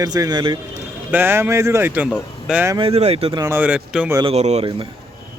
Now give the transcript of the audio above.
വിചാരിച്ചു കഴിഞ്ഞാൽ damaged item ഉണ്ടാവും. ഡാമേജ്ഡ് ഐറ്റത്തിനാണ് അവർ ഏറ്റവും വില കുറവ് പറയുന്നത്.